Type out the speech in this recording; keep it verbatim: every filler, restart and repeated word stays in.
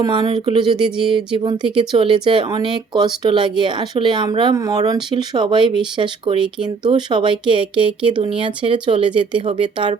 মানুষগুলো যদি জীবন থেকে চলে যায় অনেক কষ্ট লাগে। আসলে আমরা মরণশীল সবাই বিশ্বাস করি, কিন্তু সবাইকে একে একে দুনিয়া ছেড়ে চলে যেতে হবে। তার।